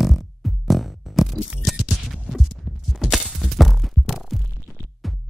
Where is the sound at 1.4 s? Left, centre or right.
Centre.